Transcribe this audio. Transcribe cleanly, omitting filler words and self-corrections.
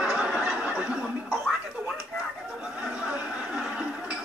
Oh, you want me? Oh, I get the one. I get the one.